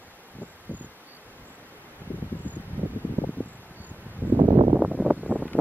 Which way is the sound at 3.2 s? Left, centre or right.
Right.